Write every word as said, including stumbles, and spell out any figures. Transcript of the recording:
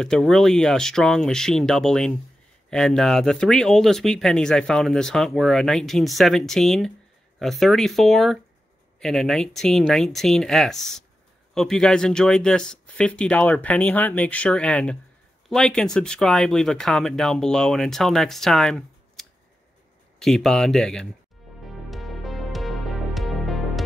With the really uh, strong machine doubling. And uh, the three oldest wheat pennies I found in this hunt were a nineteen seventeen, a thirty-four, and a nineteen nineteen S. Hope you guys enjoyed this fifty dollar penny hunt. Make sure and like and subscribe, leave a comment down below, and until next time, keep on digging.